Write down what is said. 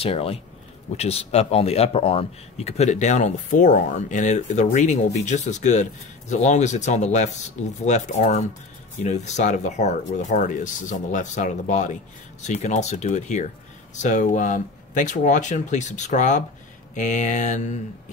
Necessarily, which is up on the upper arm. You can put it down on the forearm, and the reading will be just as good as long as it's on the left arm, you know, the side of the heart, where the heart is on the left side of the body. So you can also do it here. So thanks for watching. Please subscribe, and